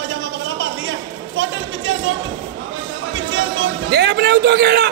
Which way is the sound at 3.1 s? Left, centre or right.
Right.